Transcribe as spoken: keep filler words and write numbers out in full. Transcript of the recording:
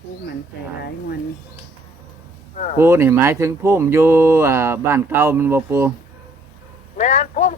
ปูมันใจร้ายงวนนี้ เออ ปูนี่หมายถึงภูมิอยู่อ่าบ้านเก่ามันบ่ปู แม่นภูมิ